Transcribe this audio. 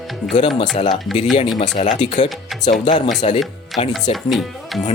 गरम मसाला, बिर्याणी मसाला, तिखट, चवदार मसाले आणि चटणी.